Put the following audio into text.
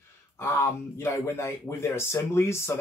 You know, when they, with their assemblies, so